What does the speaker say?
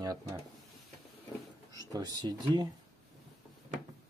Понятно, что CD.